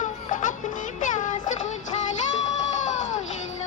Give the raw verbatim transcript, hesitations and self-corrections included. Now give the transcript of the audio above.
अपनी प्यास बुझा लो। ये लो।